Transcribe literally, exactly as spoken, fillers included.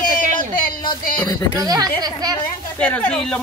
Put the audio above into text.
Los de, los de, lo dejan crecer. Pero si lo